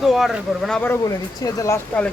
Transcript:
Order করবেন। আবারও বলে দিচ্ছি, এই যে লাস্ট কালেকশন।